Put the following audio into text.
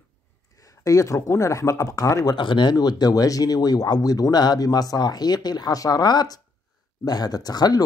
أي يتركون لحم الأبقار والأغنام والدواجن ويعوضونها بمساحيق الحشرات؟ ما هذا التخلف؟